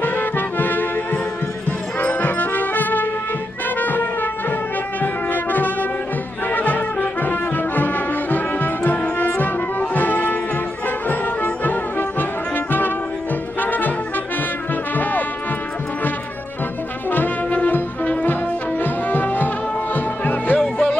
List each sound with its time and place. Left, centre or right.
0.0 s music: left
17.5 s music: left
20.5 s music: left